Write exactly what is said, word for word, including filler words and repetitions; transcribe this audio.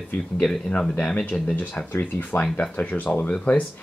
If you can get it in on the damage and then just have three three flying Death Touchers all over the place.